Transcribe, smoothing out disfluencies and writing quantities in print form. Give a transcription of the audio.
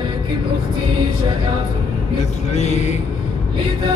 لكن أختي جائعة مثلي. لذا.